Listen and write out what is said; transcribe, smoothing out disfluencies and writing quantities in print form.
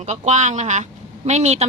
ก็กว้างนะคะ ไม่มีตำ